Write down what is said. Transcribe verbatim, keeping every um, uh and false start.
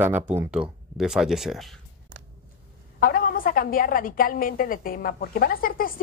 Están a punto de fallecer. Ahora vamos a cambiar radicalmente de tema porque van a ser testigos.